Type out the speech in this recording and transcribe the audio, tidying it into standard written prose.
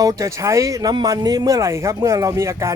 เราจะใช้น้ำมันนี้เมื่อไหร่ครับ เมื่อเรามีอาการ